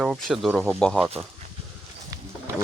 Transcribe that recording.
Взагалі дорого багато.